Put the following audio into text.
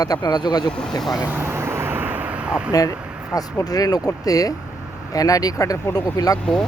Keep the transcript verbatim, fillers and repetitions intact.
আপনারা যোগাযোগ করতে পারেন। আপনার পাসপোর্ট রিনিউ করতে এনআইডি কার্ডের ফটোকপি লাগবো।